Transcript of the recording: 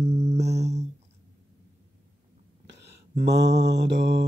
Mado.